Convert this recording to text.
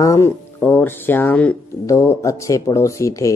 राम और श्याम दो अच्छे पड़ोसी थे।